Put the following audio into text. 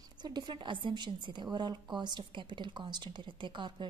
So different assumptions ಇದೆ. Overall cost of capital constant ಇರುತ್ತೆ, corporate.